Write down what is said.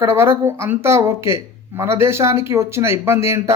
అక్కడ వరకు అంతా ఓకే. మన దేశానికి వచ్చిన ఇబ్బంది ఏంటా?